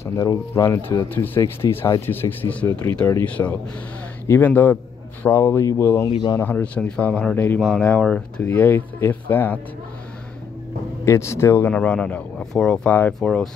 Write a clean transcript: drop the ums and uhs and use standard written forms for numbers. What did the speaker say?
And that'll run into the 260s, high 260s to the 330. So even though it probably will only run 175, 180 mile an hour to the eighth, if that, it's still gonna run on a 405, 406.